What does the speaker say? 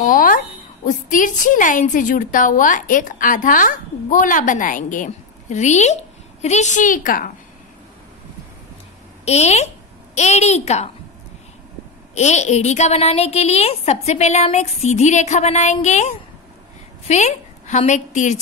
और उस तिरछी लाइन से जुड़ता हुआ एक आधा गोला बनाएंगे। री ऋषि का। ए एड़ी का। ए एड़ी का बनाने के लिए सबसे पहले हम एक सीधी रेखा बनाएंगे, फिर हम एक तिरछी।